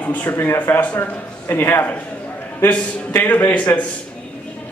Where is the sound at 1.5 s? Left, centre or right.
Left.